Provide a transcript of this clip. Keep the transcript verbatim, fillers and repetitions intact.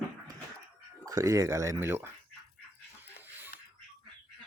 เขาเรียกอะไรไม่รู้